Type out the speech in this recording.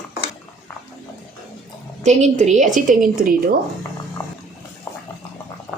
ತೆಂಗಿನ ತುರಿ, ಹಸಿ ತೆಂಗಿನ ತುರಿ ಇದು.